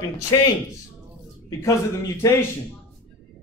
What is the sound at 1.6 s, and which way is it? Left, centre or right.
Speech, left.